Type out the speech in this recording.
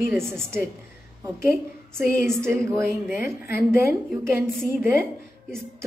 Resisted. Okay, so he is still going there, and then you can see his.